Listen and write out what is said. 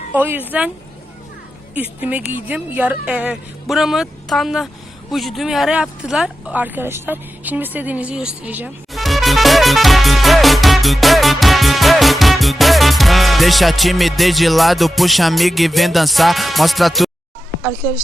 O yüzden üstüme giydim. Buramı tam da vücudumu yara yaptılar arkadaşlar. Şimdi size denizi göstereceğim. Deixa a timidez de lado, puxa amigo e vem dançar. Mostra tudo. Arkadaşlar.